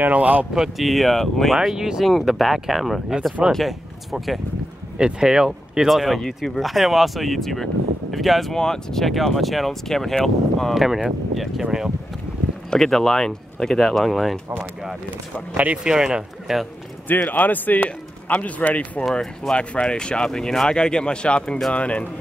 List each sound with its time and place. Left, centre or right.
0.0 s speech: right
0.6 s speech: centre
4.9 s speech: centre
12.7 s speech: centre
15.5 s speech: right
15.8 s speech: centre
17.3 s speech: left